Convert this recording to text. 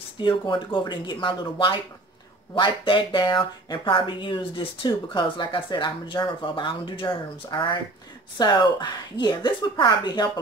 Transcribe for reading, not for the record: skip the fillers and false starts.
Still going to go over there and get my little wipe. Wipe that down and probably use this too, because like I said, I'm a germaphobe. I don't do germs, all right? So yeah, this would probably help a